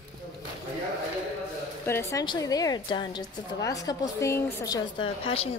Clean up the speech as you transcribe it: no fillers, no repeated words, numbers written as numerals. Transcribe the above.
But essentially they are done. Just the last couple things, such as the patching.